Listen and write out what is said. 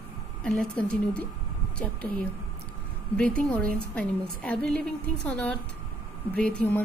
And let's continue the chapter here. Breathing organs of animals. Every living thing on earth breathe. Humans.